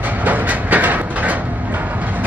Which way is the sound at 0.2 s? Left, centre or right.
Right.